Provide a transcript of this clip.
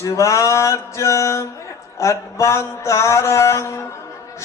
শিবার্য অভ্যন্তরং।